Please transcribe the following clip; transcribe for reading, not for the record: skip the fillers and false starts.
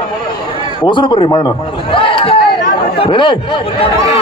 ಹೊಸರು ಬರ್ರಿ ಮಾಡೋಣ. ರೆಡಿ?